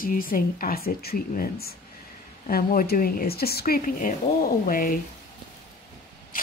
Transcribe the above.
Using acid treatments. And what we're doing is just scraping it all away.